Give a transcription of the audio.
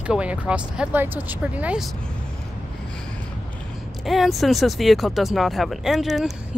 going across the headlights, which is pretty nice. And since this vehicle does not have an engine,